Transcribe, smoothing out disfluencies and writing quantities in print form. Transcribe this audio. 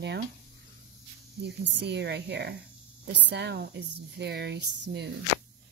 Now, you can see right here, the sound is very smooth.